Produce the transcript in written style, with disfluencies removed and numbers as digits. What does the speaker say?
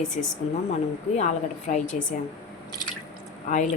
వేసేసుకుందాం. మనకి ఆలుగడ్డ ఫ్రై చేసాం ఆయిల్.